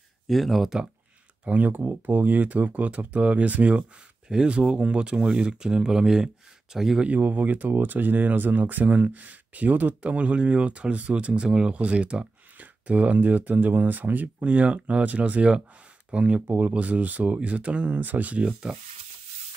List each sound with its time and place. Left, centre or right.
0.3 s speech: centre
1.4 s speech: right
1.7 s speech: right; by 7.0 s centre
7.2 s speech: right
10.0 s speech: right
16.5 s speech: right
18.6 s speech: right